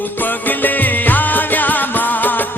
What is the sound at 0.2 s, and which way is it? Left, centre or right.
Music, left.